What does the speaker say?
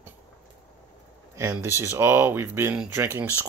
And this is all we've been drinking.